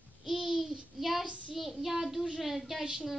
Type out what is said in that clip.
І я дуже вдячна.